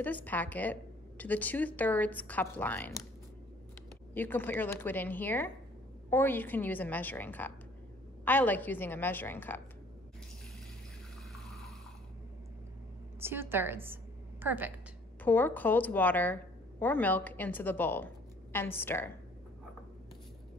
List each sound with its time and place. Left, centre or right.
0.0 s a woman's voice: centre
4.1 s a woman's voice: centre
11.3 s a sound: centre
13.2 s a woman's voice: centre
15.2 s a woman's voice: centre